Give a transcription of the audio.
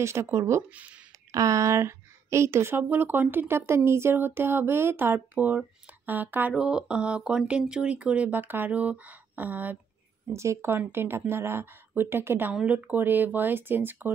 চেষ্টা করব। আর এই তো সবগুলো কন্টেন্ট আপনার নিজের হতে হবে। তারপর কারো কন্টেন্ট চুরি করে বা কারো যে কন্টেন্ট আপনারা ওইটাকে ডাউনলোড করে ভয়েস চেঞ্জ করে।